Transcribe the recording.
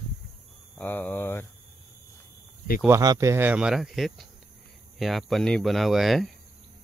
और एक वहाँ पे है हमारा खेत, यहाँ पन्नी बना हुआ है।